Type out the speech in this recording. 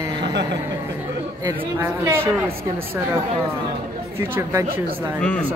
And I'm sure it's going to set up future ventures like